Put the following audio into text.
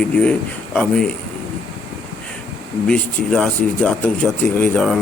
ভিডিওয়ে আমি বৃশ্চিক রাশির জাতক জাতিকাকে জানালাম।